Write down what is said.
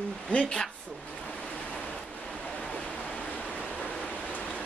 Newcastle.